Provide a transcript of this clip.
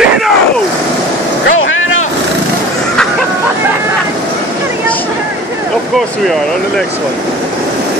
Go, Hannah! Of course we are. On the next one.